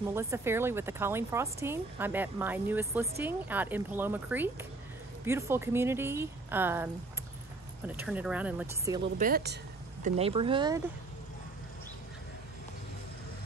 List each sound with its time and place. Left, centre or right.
0.0 s speech: centre
9.0 s a woman's voice: right